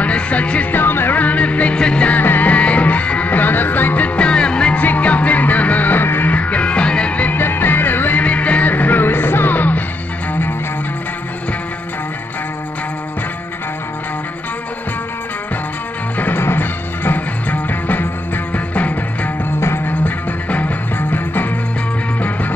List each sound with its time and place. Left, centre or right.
0.0 s music: left
0.7 s music: left
1.1 s music: left
4.3 s music: centre
4.7 s music: left
6.3 s music: left
7.3 s music: left
8.2 s music: left
16.2 s music: left